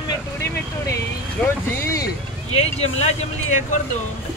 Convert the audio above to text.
मिटुड़ी मिटुड़ी। लो जी। ये जिमला जिमली एक और दो।